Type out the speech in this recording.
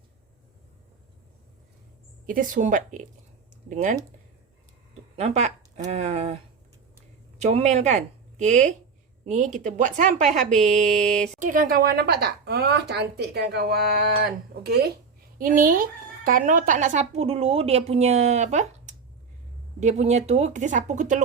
Kita sumbat dia dengan, nampak? Ha, comel kan? Okey. Ni kita buat sampai habis. Okey kawan-kawan, nampak tak? Ah, cantik kan kawan. Okey. Ini Kak Noh tak nak sapu dulu dia punya apa? Dia punya tu, kita sapu ke telur.